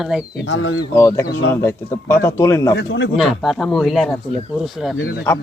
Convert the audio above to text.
দায়িত্বে। ও, দেখাশোনার দায়িত্ব। তো পাতা তোলেন না আপনি? না, পাতা মহিলারা তুলে, পুরুষরা তুলে।